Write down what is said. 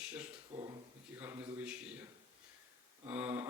Ще ж такого, які гарні звички є.